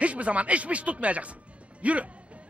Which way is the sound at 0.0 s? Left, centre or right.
Right.